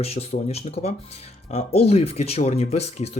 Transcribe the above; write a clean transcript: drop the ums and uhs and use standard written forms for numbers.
Що соняшникова. Оливки чорні без кісточок.